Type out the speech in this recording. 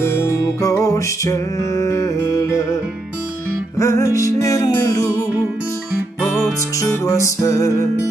Kościele. Weź wierny lud pod skrzydła swe.